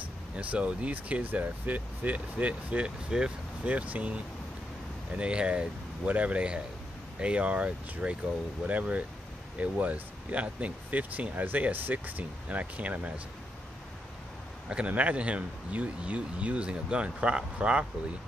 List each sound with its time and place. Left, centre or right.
0.4 s speech: right
14.7 s speech: right